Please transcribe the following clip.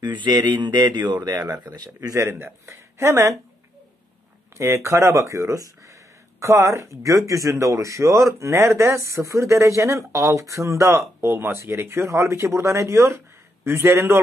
Üzerinde diyor değerli arkadaşlar. Üzerinde. Hemen kara bakıyoruz. Kar gökyüzünde oluşuyor. Nerede? 0 derecenin altında olması gerekiyor. Halbuki burada ne diyor? Üzerinde.